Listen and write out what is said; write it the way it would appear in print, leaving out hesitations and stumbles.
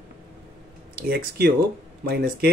X cube minus k.